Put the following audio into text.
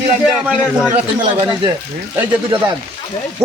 এই যে দুটা দাগ।